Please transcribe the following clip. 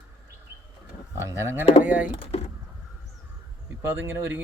അങ്ങനെ അങ്ങനെ ആയി. ഇപ്പം അതിങ്ങനെ ഒരുങ്ങി.